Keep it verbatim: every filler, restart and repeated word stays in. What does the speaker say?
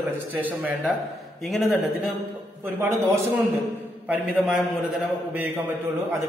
Registration വേണ്ട, ഇങ്ങനെ തന്നെ. ഇതിന് ഒരുപാട് ദോഷങ്ങളുണ്ട്. പരിമിതമായ മൂലധനം ഉപയോഗിക്കാൻ പറ്റുള്ളൂ. അത്.